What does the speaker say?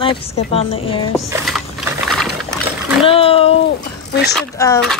I'd skip on the ears. No, we should.